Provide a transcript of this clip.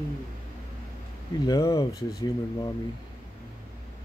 He loves his human mommy.